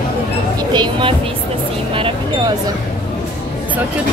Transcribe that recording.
E tem uma vista assim maravilhosa. Só que o